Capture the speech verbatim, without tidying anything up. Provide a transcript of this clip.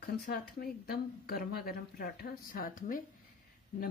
साथ में एकदम गर्मा गर्म पराठा, साथ में।